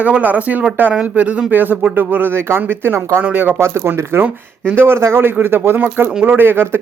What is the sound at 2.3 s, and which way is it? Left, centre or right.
Speech, right.